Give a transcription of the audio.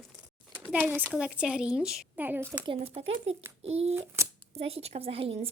Далі у нас колекція Грінч. Далі ось такий у нас пакетик, і засічка взагалі не.